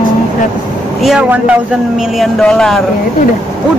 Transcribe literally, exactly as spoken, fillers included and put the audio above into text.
Iya, one thousand million dollar. Ya, itu udah.